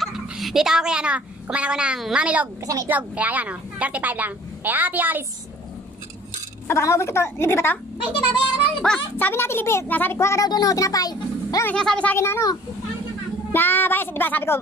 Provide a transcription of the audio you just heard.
Dito ako kay ano, kumain ako ng mamilog kasi may itlog. Kaya ayan oh, 35 lang. Kaya Ate Alice. Ah, baka maubos ko to. Libre ba to? Ay, hindi, babayaran mo. Oh, sabi natin libre. Nasabi, kuha ka daw doon, oh, tinapay. Wala, may sinasabi sa akin na ano. Na, bayas, di ba sabi ko,